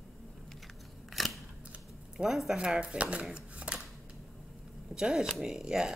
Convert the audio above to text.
Why is the Hierophant here? Judgment, yeah.